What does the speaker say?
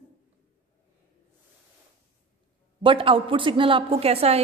But output signal आपको कैसा आएगा?